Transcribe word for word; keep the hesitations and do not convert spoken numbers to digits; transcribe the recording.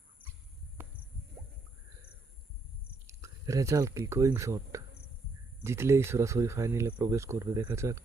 Result কি? Going shot, জিতলেই সরাসরি ফাইনালে প্রবেশ করবে। দেখা যাক।